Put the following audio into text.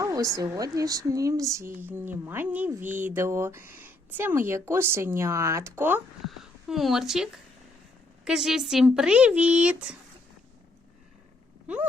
У сьогоднішнім зніманні відео. Це моє кошенятко, Мурчик. Кажи всім привіт!